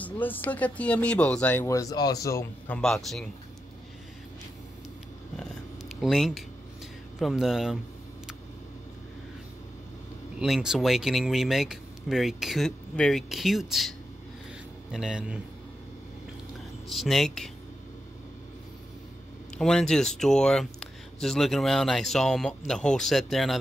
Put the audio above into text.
Let's look at the amiibos I was also unboxing. Link from the Link's Awakening remake. Very cute, very cute. And then Snake. I went into the store, just looking around. I saw the whole set there, and I